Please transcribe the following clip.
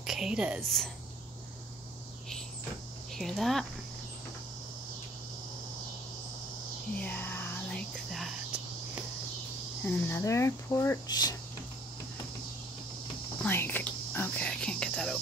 Cicadas. Hear that? Yeah, I like that. And another porch. Like, okay, I can't get that open.